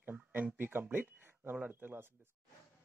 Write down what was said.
NP complete. നമ്മൾ അടുത്ത ക്ലാസ്സിൽ.